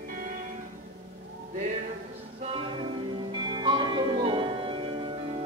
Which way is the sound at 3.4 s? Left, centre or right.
Centre.